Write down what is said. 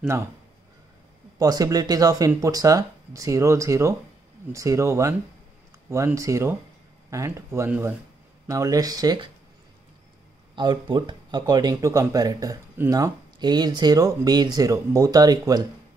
Now possibilities of inputs are 0 0, 0 1, 1 0 and 1 1. Now let's check output according to comparator. Now A is 0, B is 0, both are equal.